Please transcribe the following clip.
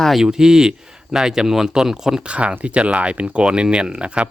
อยู่ที่ได้จำนวนต้นค่อนข้างที่จะหลายเป็นกอแน่นๆนะครับ